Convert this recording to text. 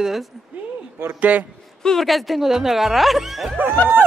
¿Por qué? Pues porque así tengo de dónde agarrar.